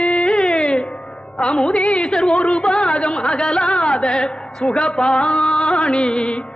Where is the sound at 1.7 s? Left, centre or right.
Centre.